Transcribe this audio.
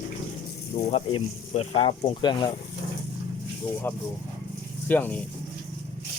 ดูครับเอ็มเปิดฝากระโปรงเครื่องแล้ว ดูครับดู เครื่องนี้